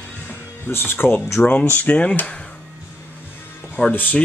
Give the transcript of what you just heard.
This is called drum skin. Hard to see.